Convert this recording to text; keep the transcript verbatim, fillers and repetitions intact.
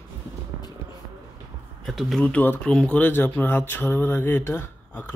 এত দ্রুত আক্রমণ করে যে আপনার হাত ছড়াবার আগে এটা আক্রমণ।